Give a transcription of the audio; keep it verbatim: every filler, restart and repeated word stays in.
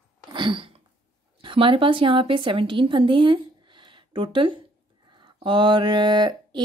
हमारे पास यहाँ पे सेवनटीन फंदे हैं टोटल और।